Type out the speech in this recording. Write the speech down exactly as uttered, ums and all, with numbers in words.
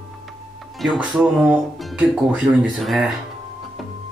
浴槽も結構広いんですよね。